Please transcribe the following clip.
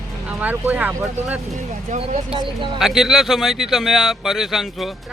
અમારું કોઈ સાંભળતું નથી. આ કેટલા સમયથી તમે આ પરેશાન છો?